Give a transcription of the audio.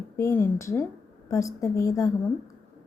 என்று பரிசுத்த வேதாகமம்.